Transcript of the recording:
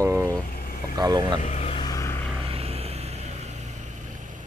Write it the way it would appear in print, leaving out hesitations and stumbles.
Pekalongan.